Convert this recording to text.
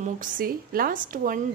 ಮುಗಿಸಿ last one.